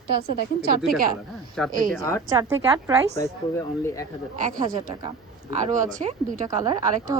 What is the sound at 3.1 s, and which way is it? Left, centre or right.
Speech, centre.